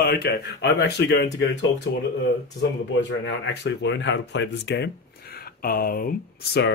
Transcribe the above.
Okay, I'm actually going to go talk to some of the boys right now and actually learn how to play this game. So.